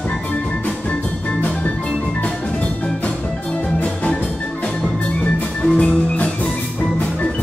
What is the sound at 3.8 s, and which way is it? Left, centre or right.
Music, left.